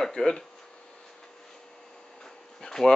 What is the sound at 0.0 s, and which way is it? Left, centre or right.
Speech, centre.